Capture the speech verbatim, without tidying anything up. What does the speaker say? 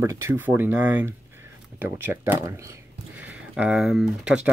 To two forty-nine. Double check that one. Um, touchdown.